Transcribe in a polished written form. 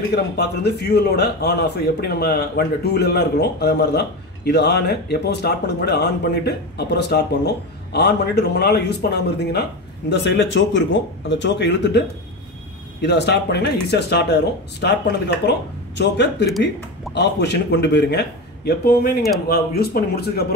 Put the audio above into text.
இருக்கிற நம்ம பார்க்குறது ஃபியூலோட ஆன் ஆஃப் எப்படி நம்ம வண்டி டூ வீலர்லாம் இருக்கணும் அதே மாதிரி தான் இது ஆனு. எப்பவும் ஸ்டார்ட் பண்ணதுக்கு முன்னாடி ஆன் பண்ணிவிட்டு அப்புறம் ஸ்டார்ட் பண்ணணும். ஆன் பண்ணிவிட்டு ரொம்ப நாளாக யூஸ் பண்ணாமல் இருந்தீங்கன்னா இந்த சைடில் சோக்கு இருக்கும், அந்த சோக்கை இழுத்துட்டு இதை ஸ்டார்ட் பண்ணிங்கன்னா ஈஸியாக ஸ்டார்ட் ஆயிரும். ஸ்டார்ட் பண்ணதுக்கப்புறம் சோக்கை திருப்பி ஆஃப் பொசிஷனுக்கு கொண்டு போயிருங்க. எப்போவுமே நீங்கள் யூஸ் பண்ணி முடிச்சதுக்கப்புறம்.